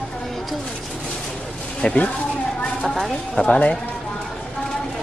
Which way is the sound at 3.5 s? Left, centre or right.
Left.